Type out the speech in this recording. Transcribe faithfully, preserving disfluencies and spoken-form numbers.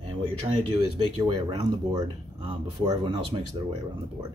And what you're trying to do is make your way around the board, um, before everyone else makes their way around the board.